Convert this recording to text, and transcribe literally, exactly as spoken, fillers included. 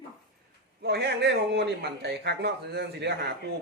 เราแห้งเด้งงนี่มั่นใจคักเนาะคือสีเหลือหาคู่